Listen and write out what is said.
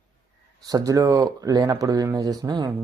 సజ్జులో లేనప్పుడు ఇమేజెస్ని.